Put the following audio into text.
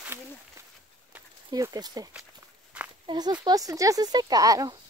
Yo qué sé. Esos pozos ya se secaron.